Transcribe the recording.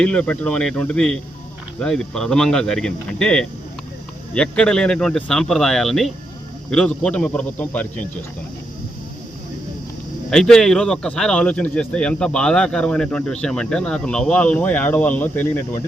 జైల్లో పెట్టడం అనేటువంటిది ఇది ప్రథమంగా జరిగింది. అంటే ఎక్కడ లేనటువంటి సాంప్రదాయాలని ఈరోజు కూటమి ప్రభుత్వం పరిచయం చేస్తుంది. అయితే ఈరోజు ఒక్కసారి ఆలోచన చేస్తే ఎంత బాధాకరమైనటువంటి విషయం అంటే నాకు నవ్వాలనో ఏడవాలనో తెలియనటువంటి.